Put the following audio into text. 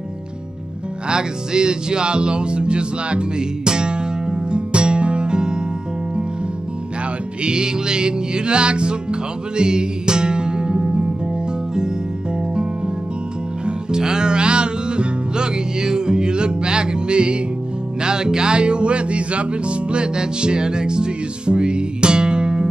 I can see that you are lonesome just like me. Now it being late and you'd like some company. I turn around and look at you, you look back at me. Now the guy you're with, he's up and split. That chair next to you's free.